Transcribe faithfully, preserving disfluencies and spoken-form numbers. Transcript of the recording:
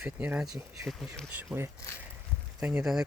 Świetnie radzi, świetnie się utrzymuje. Tutaj niedaleko.